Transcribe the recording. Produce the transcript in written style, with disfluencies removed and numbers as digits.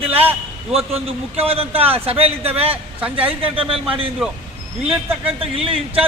ಇಲ್ಲ, ಇವತ್ತೊಂದು ಮುಖ್ಯವಾದಂಥ ಸಭೆಯಲ್ಲಿದ್ದೇವೆ, ಸಂಜೆ 5 ಗಂಟೆ ಮೇಲೆ ಮಾಡಿ ಅಂದ್ರು. ಇಲ್ಲಿರ್ತಕ್ಕಂಥ ಇಲ್ಲಿ ಇನ್ಚಾರ್ಜ್.